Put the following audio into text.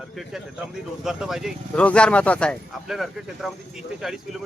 नरखेडच्या क्षेत्रामध्ये रोजगार तर पाहिजे. रोजगार महत्वाचा आहे. आपल्या नरखेड क्षेत्रामध्ये 30 ते 40 किलोमीटर.